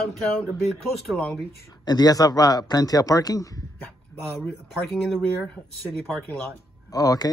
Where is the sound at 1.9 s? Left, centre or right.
Left.